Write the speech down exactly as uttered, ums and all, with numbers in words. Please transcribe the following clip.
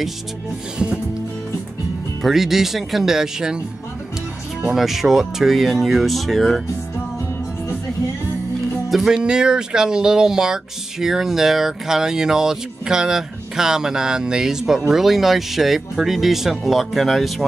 Pretty decent condition. Just want to show it to you in use here. The veneer's got a little marks here and there, kind of, you know, it's kind of common on these, but really nice shape, pretty decent looking. I just want